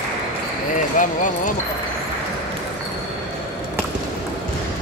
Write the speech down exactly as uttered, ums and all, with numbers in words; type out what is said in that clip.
Bien, vamos, vamos, vamos.